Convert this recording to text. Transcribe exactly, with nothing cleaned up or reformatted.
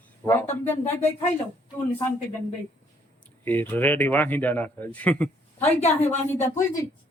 હવે તમે બેન ભાઈ ભાઈ ખાઈ લો, તું ને શાંતિબેન બે. એ રેડી વાહિંદા નાખે છે. થઈ ગયા હે વાહિદા ફૂલજી.